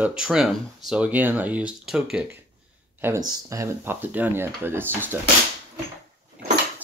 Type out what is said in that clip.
Trim. So again, I used Tokick. I haven't popped it down yet, but it's just a.